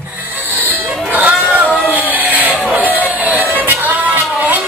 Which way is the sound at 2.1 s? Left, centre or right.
Right.